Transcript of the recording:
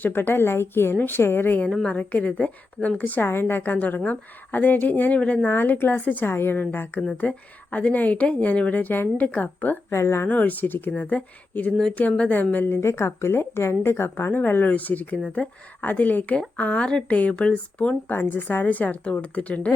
ഇഷ്ടപ്പെട്ടാൽ ലൈക്ക് ചെയ്യാനും ഷെയർ ചെയ്യാനും മറക്കരുത്. നമുക്ക് ചായ ഉണ്ടാക്കാൻ തുടങ്ങാം. അതിനായിട്ട് ഞാനിവിടെ 4 ഗ്ലാസ് ചായയാണ് ഉണ്ടാക്കുന്നത്. അതിനായിട്ട് ഞാനിവിടെ 2 കപ്പ് വെള്ളമാണ് ഒഴിച്ചിരിക്കുന്നത്. 250 ml കപ്പിൽ 2 കപ്പാണ് വെള്ളം ഒഴിച്ചിരിക്കുന്നത്. അതിലേക്ക് 6 ടേബിൾ സ്പൂൺ പഞ്ചസാര ചേർത്ത് കൊടുത്തിട്ടുണ്ട്.